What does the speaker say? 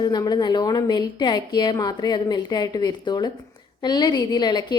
അത് നമ്മൾ നല്ലോണം മെൽറ്റ് ആക്കിയാൽ മാത്രമേ അത് മെൽറ്റായിട്ട് വരുത്തുള്ളൂ. നല്ല രീതിയിൽ ഇളക്കി.